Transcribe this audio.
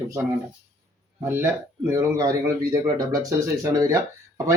ഐറ്റംസാണ് കണ്ടത്. നല്ല നീളവും കാര്യങ്ങളും വീതിയൊക്കെ XXL സൈസാണ് വരിക. അപ്പോൾ.